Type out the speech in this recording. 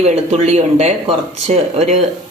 വെളുത്തുള്ളിയുണ്ട്, കുറച്ച് ഒരു